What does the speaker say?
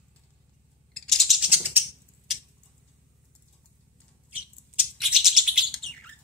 (no speech)